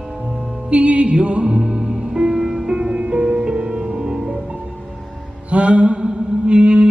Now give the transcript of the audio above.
Ее.